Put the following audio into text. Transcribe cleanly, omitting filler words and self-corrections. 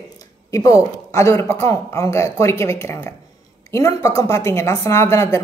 இப்போ அது ஒரு பக்கம் அவங்க கோரிக்கை வைக்கிறாங்க. இன்னொன்று பக்கம் பார்த்தீங்கன்னா சனாதன தர்ம.